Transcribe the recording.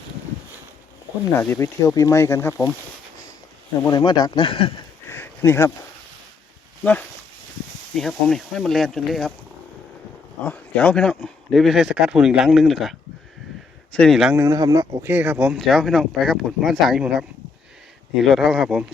คนน่าจะไปเที่ยวปีใหม่กันครับผม แต่บ่ได้มาดักนะ นี่ครับ เนาะ นี่ครับผมนี่ให้มันแลนจนเละครับ อ๋อเจ๋วพี่น้องเดี๋ยวไปใส่สกัดหุ่นอีกหลังนึงเลยค่ะ ใส่นี่หลังนึงนะครับเนาะโอเคครับผมเจ๋วพี่น้องไปครับผมบ้านสางอยู่ครับ นี่รถเขาครับผม